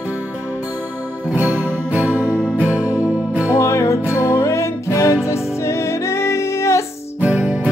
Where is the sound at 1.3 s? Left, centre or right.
Right.